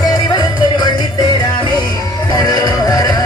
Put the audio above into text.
കയറി വരുന്നൊരു വള്ളിത്തേരാനേ. ഹരോഹര.